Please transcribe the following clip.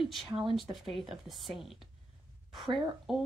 Challenge the faith of the saint. Prayer.